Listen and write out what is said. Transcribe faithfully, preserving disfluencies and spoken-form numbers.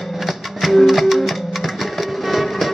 (no speech)